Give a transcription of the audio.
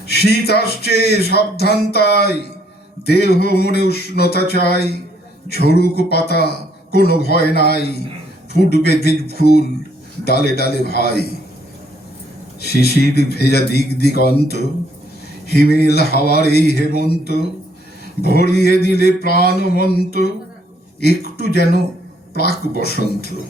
শীত আসছে সাবধান তাই, দেহ মনে উষ্ণতা চাই, ঝরুক পাতা কোনো ভয় নাই, ফুটবে ফুল ডালে ডালে ভাই। শিশির ভেজা দিক দিগন্ত, হিমেল হাওয়ার এই হেমন্ত, ভরিয়ে দিলে প্রাণমন্ত, একটু যেন প্রাক বসন্ত।